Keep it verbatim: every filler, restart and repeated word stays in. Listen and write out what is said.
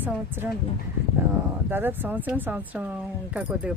సంవత్సరం ఆ, దాదాపు సంవత్సరం సంవత్సరం ఇంకా కొద్దిగా.